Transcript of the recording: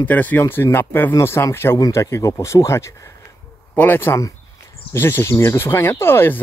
Interesujący, na pewno sam chciałbym takiego posłuchać. Polecam. Życzę Ci miłego słuchania. To jest